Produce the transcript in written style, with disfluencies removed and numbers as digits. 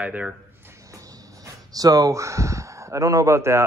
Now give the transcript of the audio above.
There. So I don't know about that.